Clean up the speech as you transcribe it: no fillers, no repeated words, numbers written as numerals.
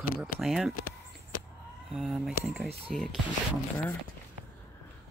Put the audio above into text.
Cucumber plant. I think I see a cucumber.